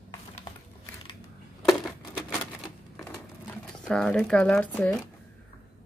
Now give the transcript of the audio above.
सारे कलर्स है।